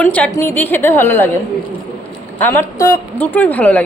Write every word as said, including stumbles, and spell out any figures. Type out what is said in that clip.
কোন চাটনি দিয়ে খেতে ভালো লাগে? আমার তো দুটোই ভালো লাগে।